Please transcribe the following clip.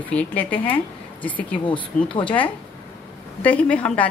फेंट लेते हैं जिससे कि वो स्मूथ हो जाए। दही में हम डालें।